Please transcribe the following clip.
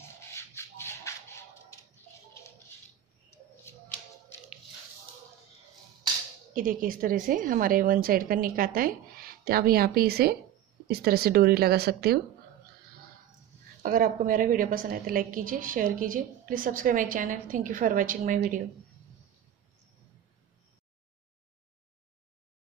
ये देखिए इस तरह से हमारे वन साइड का नेक आता है। तो आप यहाँ पे इसे इस तरह से डोरी लगा सकते हो। अगर आपको मेरा वीडियो पसंद आए तो लाइक कीजिए, शेयर कीजिए। Please subscribe my channel. Thank you for watching my video.